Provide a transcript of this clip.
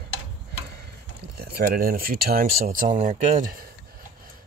Get that threaded in a few times so it's on there good.